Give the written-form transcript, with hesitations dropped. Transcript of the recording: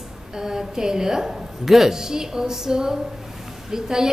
A tailor. Good. She also retired.